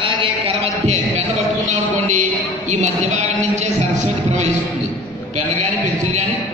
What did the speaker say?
అలాగే కర మధ్య పెన్న పట్టుకున్నాం అనుకోండి, ఈ మధ్య భాగం నుంచే సరస్వతి ప్రవహిస్తుంది. పెన్న కానీ పెన్సిల్ కానీ.